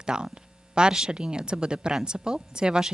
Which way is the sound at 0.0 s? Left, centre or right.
Right.